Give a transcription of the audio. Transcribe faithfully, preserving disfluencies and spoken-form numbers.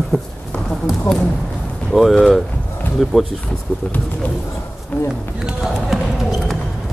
Ojej, wypocisz wszystko teraz. No nie wiem.